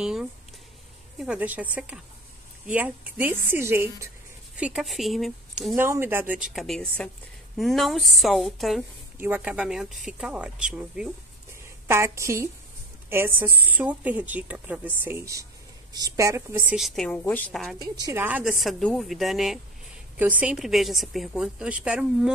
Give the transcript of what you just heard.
E vou deixar secar. E desse jeito fica firme, não me dá dor de cabeça, não solta e o acabamento fica ótimo, viu? Tá aqui essa super dica pra vocês. Espero que vocês tenham gostado, tenham tirado essa dúvida, né? Que eu sempre vejo essa pergunta, então eu espero muito.